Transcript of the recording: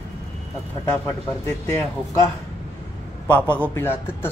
अब फटाफट भर देते हैं हुक्का, पापा को पिलाते।